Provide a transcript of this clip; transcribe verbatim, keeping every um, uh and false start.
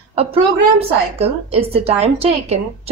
A program cycle is the time taken to